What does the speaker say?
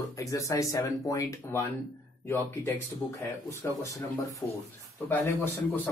Exercise 7.1 जो आपकी text book है उसका क्वेश्चन नंबर 4। तो पहले क्वेश्चन को।